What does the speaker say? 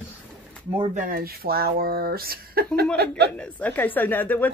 More vintage flowers. Oh my goodness. Okay, so now what